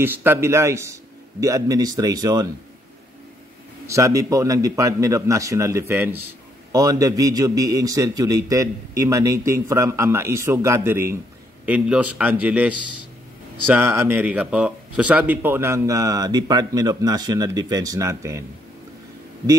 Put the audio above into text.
Stabilize the administration. Sabi po ng Department of National Defense, on the video being circulated emanating from a Maisug gathering in Los Angeles sa Amerika po. So sabi po ng Department of National Defense natin, the